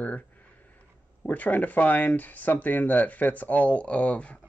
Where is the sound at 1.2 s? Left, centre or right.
Centre.